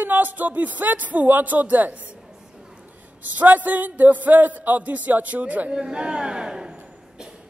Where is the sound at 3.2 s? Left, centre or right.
Right.